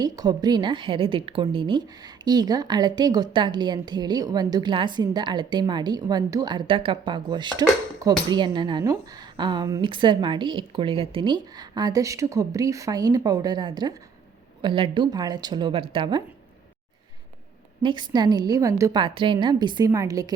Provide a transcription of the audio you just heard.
ಕೊಬ್ಬರಿನ ಹೆರೆದಿಟ್ಕೊಂಡಿನಿ. ಈಗ ಅಳತೆ ಗೊತ್ತಾಗಲಿ ಅಂಥೇಳಿ ಒಂದು ಗ್ಲಾಸಿಂದ ಅಳತೆ ಮಾಡಿ ಒಂದು ಅರ್ಧ ಕಪ್ ಆಗುವಷ್ಟು ಕೊಬ್ಬರಿಯನ್ನು ನಾನು ಮಿಕ್ಸರ್ ಮಾಡಿ ಇಟ್ಕೊಳ್ಳಿಕತ್ತೀನಿ. ಆದಷ್ಟು ಕೊಬ್ಬರಿ ಫೈನ್ ಪೌಡರ್ ಆದ್ರೆ ಲಡ್ಡು ಭಾಳ ಚಲೋ ಬರ್ತಾವೆ. ನೆಕ್ಸ್ಟ್ ನಾನಿಲ್ಲಿ ಒಂದು ಪಾತ್ರೆಯನ್ನು ಬಿಸಿ ಮಾಡಲಿಕ್ಕೆ.